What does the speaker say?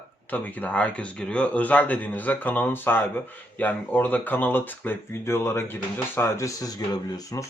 Tabii ki de herkes giriyor. Özel dediğinizde kanalın sahibi. Yani orada kanala tıklayıp videolara girince sadece siz görebiliyorsunuz.